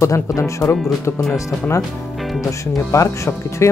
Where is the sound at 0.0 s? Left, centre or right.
Left.